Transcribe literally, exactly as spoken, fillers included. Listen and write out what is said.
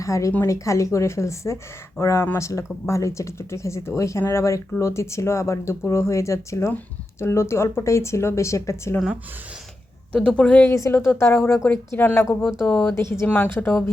হাঁড়ি মানে খালি করে ফেলছে ওরা। মাসাল্লাহ খুব ভালোই চেটে চুটে খেয়েছে। তো ওইখানের আবার একটু লতি ছিল, আবার দুপুরও হয়ে যাচ্ছিলো, তো লতি অল্পটাই ছিল, বেশি একটা ছিল না। তো দুপুর হয়ে গেছিলো, তো তাড়াহুড়া করে কী রান্না করব, তো দেখি যে মাংসটাও।